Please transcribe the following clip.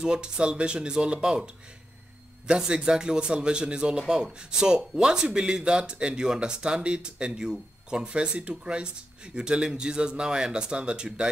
What salvation is all about. That's exactly what salvation is all about. So once you believe that and you understand it and you confess it to Christ, you tell him, Jesus, now I understand that you died.